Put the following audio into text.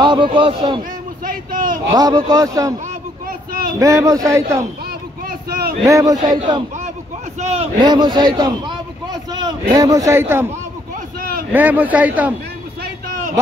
బాబు కోసం మేము సైతం, బాబు కోసం బాబు కోసం మేము సైతం, బాబు కోసం మేము సైతం, బాబు కోసం మేము సైతం, బాబు కోసం మేము సైతం, బాబు కోసం మేము సైతం. మేము సైతం.